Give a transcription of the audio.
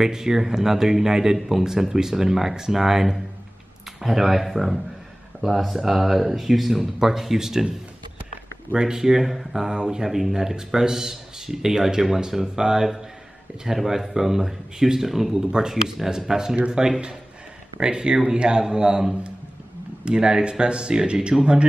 Right here, another United Boeing 737 MAX 9 had arrived from Houston, will depart to Houston. Right here, we have a United Express ARJ 175. It had arrived from Houston, will depart to Houston as a passenger flight. Right here, we have United Express CRJ 200.